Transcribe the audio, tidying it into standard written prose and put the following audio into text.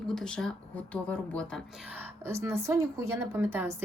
Буде вже готова робота. На соняху я не пам'ятаю,